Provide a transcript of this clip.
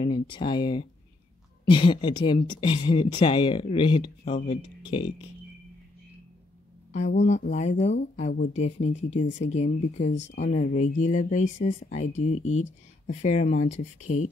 An entire attempt at an entire red velvet cake. I will not lie though, I would definitely do this again because on a regular basis I do eat a fair amount of cake.